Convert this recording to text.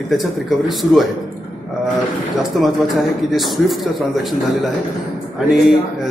त्याच्यात रिकव्हरी सुरू आहे. जास्त महत्त्वाचं आहे की जे स्विफ्टचं ट्रान्झॅक्शन झालेलं आहे आणि.